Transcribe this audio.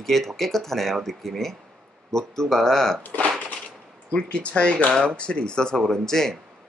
이게 더 깨끗하네요, 느낌이. 노두가 굵기 차이가 확실히 있어서 그런지.